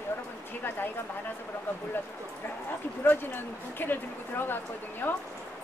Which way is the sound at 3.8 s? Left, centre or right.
Left.